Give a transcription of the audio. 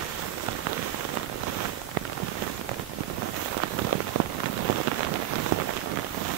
(no speech)